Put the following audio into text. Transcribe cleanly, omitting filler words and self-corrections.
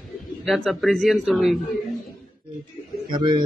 Viața prezentului. Care.